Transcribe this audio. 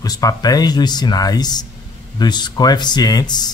Os papéis dos sinais dos coeficientes.